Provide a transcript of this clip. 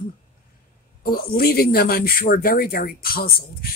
Leaving them, I'm sure, very, very puzzled.